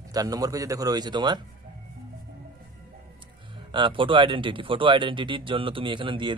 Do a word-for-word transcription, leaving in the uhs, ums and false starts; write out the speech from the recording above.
চার নম্বর পেজে দেখো রয়েছে তোমার photo identity. Photo আইডেন্টিটির জন্য তুমি এখানে দিয়ে।